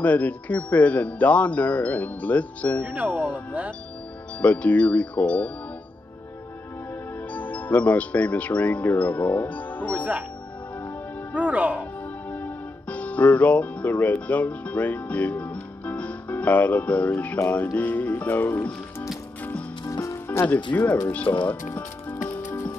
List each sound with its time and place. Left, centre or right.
0.0 s speech: centre
2.8 s speech: centre
4.4 s speech: centre
7.2 s speech: centre
9.9 s speech: centre
11.3 s speech: centre
12.3 s speech: left
19.9 s music: left
20.7 s speech: left
21.5 s music: centre